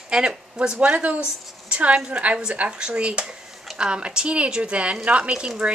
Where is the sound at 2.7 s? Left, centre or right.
Right.